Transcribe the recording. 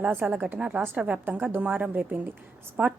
కళాశాల ఘటన రాష్ట్ర వ్యాప్తంగా దుమారం రేపింది. స్పాట్.